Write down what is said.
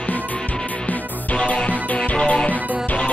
(no speech)